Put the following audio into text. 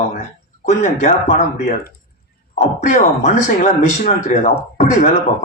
கொஞ்சம் கேப் ஆனா முடியாது. அப்படியே அவன் மனுஷங்களாம் மிஷினான்னு தெரியாது, அப்படி வேலை பார்ப்பான்.